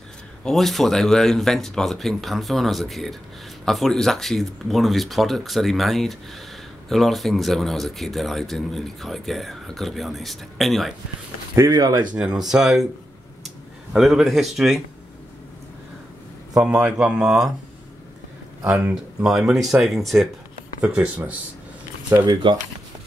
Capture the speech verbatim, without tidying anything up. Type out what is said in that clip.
I always thought they were invented by the Pink Panther when I was a kid. I thought it was actually one of his products that he made. There were a lot of things there when I was a kid that I didn't really quite get, I've got to be honest. Anyway, here we are, ladies and gentlemen. So, a little bit of history from my grandma and my money-saving tip for Christmas. So we've got